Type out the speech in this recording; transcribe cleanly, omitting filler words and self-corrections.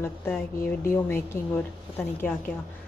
लगता है कि ये वीडियो मेकिंग और पता नहीं क्या क्या।